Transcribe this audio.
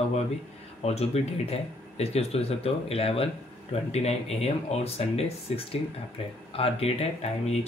हुआ अभी, और जो भी डेट है इसके दोस्तों देख सकते हो 11:29 AM और संडे 16 अप्रैल आज डेट है, टाइम यही।